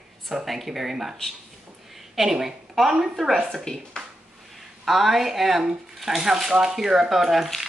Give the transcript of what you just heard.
So thank you very much. Anyway, on with the recipe. I have got here about a